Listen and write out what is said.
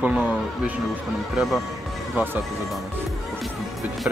Bukvalno više nego što nam treba, 2 sata za danas, pošto smo već.